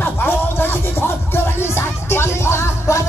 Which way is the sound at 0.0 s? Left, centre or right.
Left.